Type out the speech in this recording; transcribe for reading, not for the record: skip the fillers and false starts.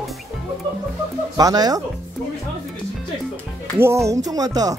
많아요? 여기 사람들이 진짜 있어. 와, 엄청 많다.